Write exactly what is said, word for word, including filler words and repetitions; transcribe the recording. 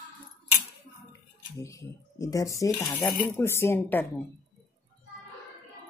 देखिए इधर से धागा बिल्कुल सेंटर में।